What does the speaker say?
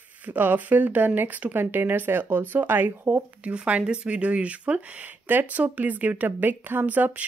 fill the next two containers also. I hope you find this video useful. That's so, please give it a big thumbs up.